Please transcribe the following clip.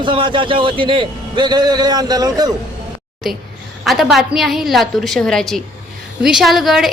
समाजाच्या वतीने वेगळे वेगळे आंदोलन करू. आता बातमी आहे लातूर शहराची. विशालगड.